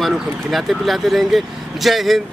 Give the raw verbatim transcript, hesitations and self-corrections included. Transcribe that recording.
को हम खिलाते पिलाते रहेंगे। जय हिंद।